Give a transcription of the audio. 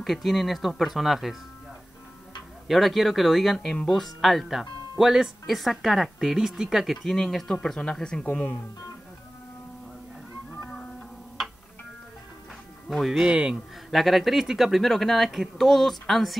Que tienen estos personajes. Y ahora quiero que lo digan en voz alta. ¿Cuál es esa característica que tienen estos personajes en común? Muy bien. La característica, primero que nada, es que todos han sido